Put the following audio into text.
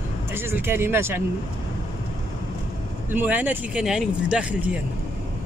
تعجز الكلمات عن المعاناة اللي كنعانيو في الداخل ديالنا.